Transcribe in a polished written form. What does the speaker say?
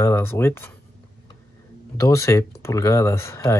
Pulgadas width, 12 pulgadas height.